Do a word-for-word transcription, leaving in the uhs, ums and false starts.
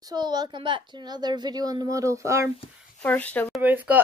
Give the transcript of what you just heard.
So welcome back to another video on the model farm. First of all, we've got